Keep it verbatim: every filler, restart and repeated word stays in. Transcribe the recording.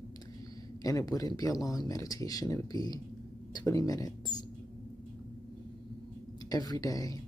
And it wouldn't be a long meditation. It would be twenty minutes every day.